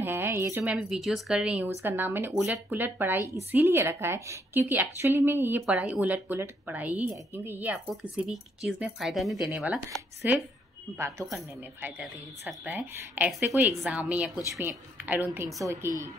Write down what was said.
है। ये जो मैं अभी वीडियोस कर रही हूँ उसका नाम मैंने उलट पुलट पढ़ाई इसीलिए रखा है क्योंकि एक्चुअली में ये पढ़ाई उलट पुलट पढ़ाई ही है, क्योंकि ये आपको किसी भी चीज़ में फ़ायदा नहीं देने वाला, सिर्फ बातों करने में फ़ायदा दे सकता है। ऐसे कोई एग्ज़ाम में या कुछ भी I don't think so कि।